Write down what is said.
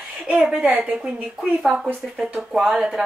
E vedete, quindi qui fa questo effetto qua, laterale.